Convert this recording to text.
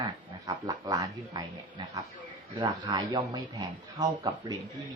ๆนะครับ หลักล้านขึ้นไปเนี่ยนะครับ ราคาย่อมไม่แพงเท่ากับเหรียญที่มี